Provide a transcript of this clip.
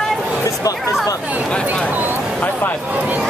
Fist bump, fist bump. High five. High five.